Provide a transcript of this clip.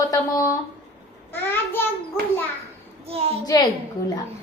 పోతాము? జగ్గుల. జగ్గుల.